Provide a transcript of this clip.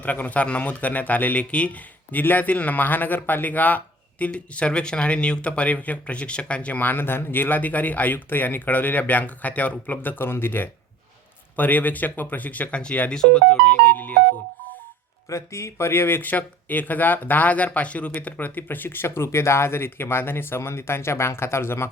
पत्रकानुसार नमूद करण्यात आलेले की जिल्ह्यातील महानगरपालिकातील सर्वेक्षणासाठी नियुक्त पर्यवेक्षक प्रशिक्षकांचे मानधन जिल्हाधिकारी आयुक्त यांनी कळवलेल्या बँक खात्यावर उपलब्ध करून दिले आहे. पर्यवेक्षक व प्रशिक्षकांची यादीसोबत जोडली गेलेली असून प्रति पर्यवेक्षक 10,500 रुपये तर प्रति प्रशिक्षक रुपये 10,000 इतके मानधन हे संबंधितांच्या बँक खात्यावर जमा.